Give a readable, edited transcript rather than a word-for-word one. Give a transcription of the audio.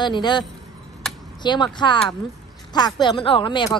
ນີ້ເດີ ຂຽງໝາກຂາມ ຖາກເປືອກມັນອອກແລ້ວແມ່ຂ້ອຍ